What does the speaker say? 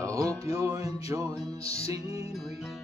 I hope you're enjoying the scenery.